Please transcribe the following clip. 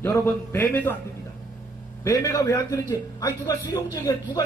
여러분, 매매도 안 됩니다. 매매가 왜 안 되는지, 아니 누가 수용지역에 누가